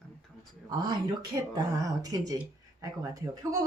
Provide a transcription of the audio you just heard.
탕수육. 아, 이렇게 했다. 어떻게 인지 알 것 같아요. 표고.